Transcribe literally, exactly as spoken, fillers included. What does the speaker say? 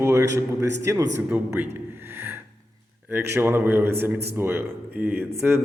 Легше буде стіну цю довбити, якщо вона виявиться міцною. І це.